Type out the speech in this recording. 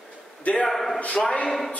They are trying.